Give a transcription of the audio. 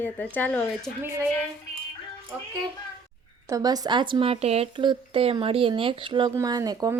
તો ચાલો હવે જમી લઈએ. ઓકે, તો બસ આજ માટે એટલું જ તે. મળીએ નેક્સ્ટ વ્લોગમાં અને કોમેન્ટ.